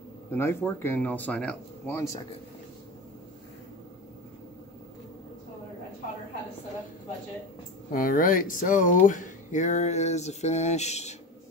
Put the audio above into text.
The knife work, and I'll sign out. 1 second. I taught her how to set up the budget. All right, so here is the finished.